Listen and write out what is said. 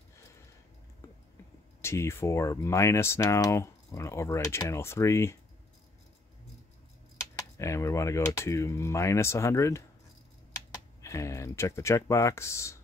T4 minus now. We want to override channel 3. And we want to go to minus 100 and check the checkbox.